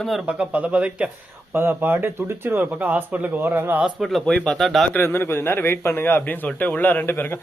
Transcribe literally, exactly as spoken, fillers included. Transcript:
ஒரு பக்கம் பத பதைக்க பத பாட்டு துடிச்சுன்னு ஒரு பக்கம் ஹாஸ்பிட்டலுக்கு ஓடுறாங்க. ஹாஸ்பிட்டலில் போய் பார்த்தா டாக்டர் வந்து கொஞ்ச நேரம் வெயிட் பண்ணுங்க அப்படின்னு சொல்லிட்டு உள்ள ரெண்டு பேருக்கும்.